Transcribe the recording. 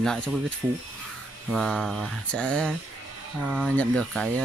Lại cho Việt Phú và sẽ nhận được cái.